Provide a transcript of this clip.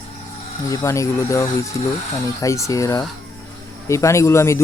এই যে পানিগুলো দেওয়া হয়েছিল, পানি খাইছে এরা। এই পানিগুলো আমি।